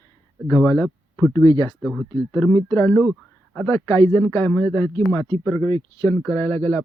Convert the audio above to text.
गव्हाला फुटवे जास्त होतील. तर मित्रांनो, आता काही जण काय म्हणत आहेत की माती पर्यवेक्षण करायला लागेल.